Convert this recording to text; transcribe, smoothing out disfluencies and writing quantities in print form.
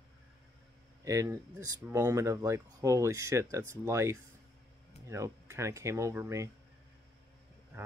And this moment of like, holy shit, that's life, you know, kind of came over me.